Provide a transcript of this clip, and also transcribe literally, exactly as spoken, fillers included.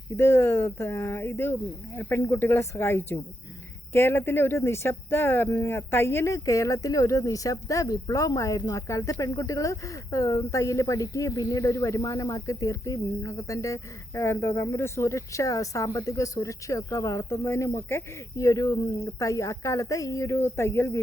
ഇത് ഇത് പെൺകുട്ടികളെ സഹായിച്ചു. കേരളത്തിലെ ഒരു നിശബ്ദ തയ്യൽ കേരളത്തിലെ ഒരു നിശബ്ദ വിപ്ലവമായിരുന്നു. അക്കാലത്ത് പെൺകുട്ടികൾ തയ്യൽ പഠിക്കുകയും പിന്നീടൊരു വരുമാനമാക്കി തീർക്കുകയും തന്റെ എന്തോ നമ്മുടെ സുരക്ഷ, സാമ്പത്തിക സുരക്ഷയൊക്കെ വളർത്തുന്നതിനുമൊക്കെ ഈ ഒരു തയ്യൽ അക്കാലത്തെ ഈ ഒരു തയ്യൽ.